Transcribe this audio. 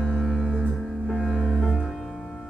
(no speech)